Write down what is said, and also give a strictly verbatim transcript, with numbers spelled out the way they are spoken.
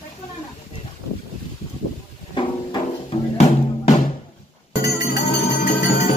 (no speech)